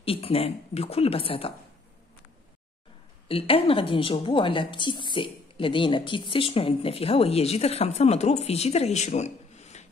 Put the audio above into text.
2 بكل بساطة. الآن غادي نجاوبو على petit c. لدينا petit c، شنو عندنا فيها؟ وهي جذر 5 مضروب في جذر 20.